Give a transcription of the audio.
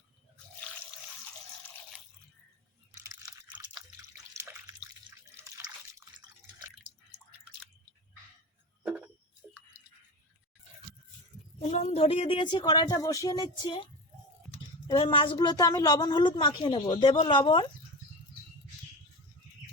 উনুন ধরিয়ে দিয়েছি, কড়াইটা বসিয়ে নিচ্ছি। এবার মাছগুলোতে আমি লবণ হলুদ মাখিয়ে নেব। দেব লবণ,